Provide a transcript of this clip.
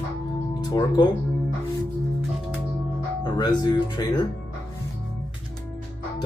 Torkoal, Arezu Trainer,